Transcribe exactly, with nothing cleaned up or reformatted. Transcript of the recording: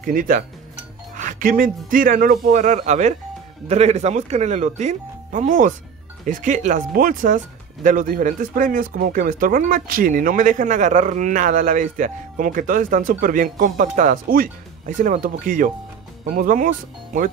Esquinita. Ah, qué mentira, no lo puedo agarrar. A ver, regresamos con el elotín. Vamos. Es que las bolsas de los diferentes premios como que me estorban machín y no me dejan agarrar nada la bestia. Como que todas están súper bien compactadas. Uy, ahí se levantó poquillo. Vamos, vamos. Muévete.